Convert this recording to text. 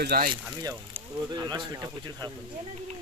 যাই। আমি যাবো না, আমার শরীরটা প্রচুর খারাপ হচ্ছে।